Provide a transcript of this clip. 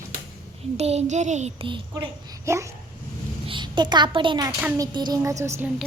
Danger आहे ते. कुठे? हे? ते कापड आहे ना, थांब, मी ती रिंगच उचलून ठेव.